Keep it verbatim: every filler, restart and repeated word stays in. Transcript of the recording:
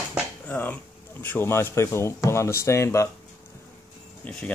Um, I'm sure most people will understand, but if you're